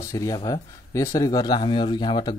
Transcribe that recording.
Area भयो। र यसरी गरेर हामीहरू यहाँबाट।